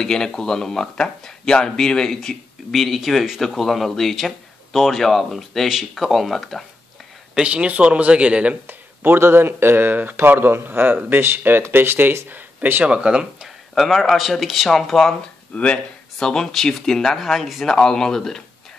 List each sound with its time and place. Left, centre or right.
0.0 s speech: centre
2.7 s speech: centre
7.4 s speech: right
8.6 s speech: right
12.8 s speech: right
13.7 s speech: centre
14.7 s speech: centre
15.5 s speech: left
16.2 s speech: centre